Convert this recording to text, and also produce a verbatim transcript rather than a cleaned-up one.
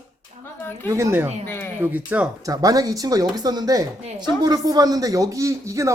까마귀? 여기 있네요. 네. 여기 있죠? 자, 만약에 이 친구가 여기 있었는데 네. 심볼을 뽑았는데 여기 이게 나.